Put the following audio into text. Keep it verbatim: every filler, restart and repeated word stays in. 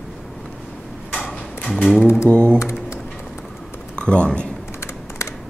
Google Chrome.